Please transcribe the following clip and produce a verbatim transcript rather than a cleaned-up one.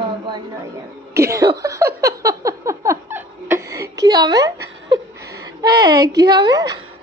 কি হবে? হ্যাঁ, কি হবে?